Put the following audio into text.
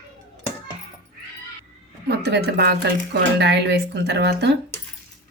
మొత్తం అయితే బాగా కలుపుకోవాలండి ఆయిల్ వేసుకున్న తర్వాత.